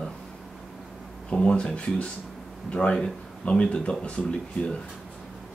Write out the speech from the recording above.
Hormones and feels dry. Normally the dog also lick here.